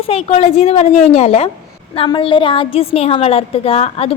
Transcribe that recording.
psychology എന്ന് പറഞ്ഞു കഴിഞ്ഞാൽ നമ്മളുടെ രാജ്യസ്നേഹം വളർത്തുക,